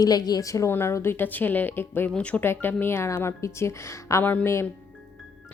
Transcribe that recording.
মিলে গিয়েছিল। ওনারও দুইটা ছেলে এবং ছোট একটা মেয়ে, আর আমার পিছিয়ে আমার মেয়ে।